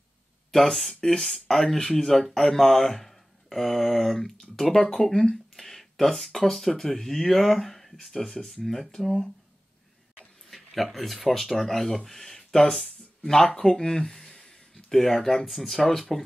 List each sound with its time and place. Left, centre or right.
0.5 s speech: centre
10.5 s speech: centre
12.7 s a sound: centre
13.6 s speech: left
15.2 s speech: centre